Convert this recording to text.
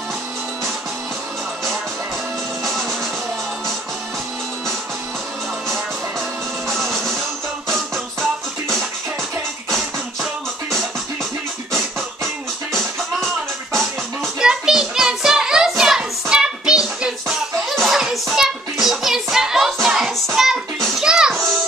Stop beating, stop beating, stop beating, stop, go!